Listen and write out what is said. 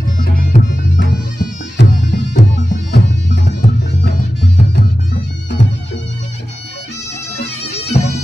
(no speech)